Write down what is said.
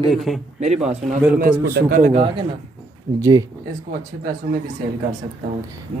देखें मेरी बात सुना, मैं इसको डक्का लगा के ना जी इसको अच्छे पैसों में भी सेल कर सकता हूँ।